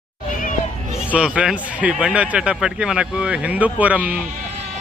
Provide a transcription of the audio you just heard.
So friends, ఈ బండి వచ్చేటప్పటికి మనకు హిందూపురం.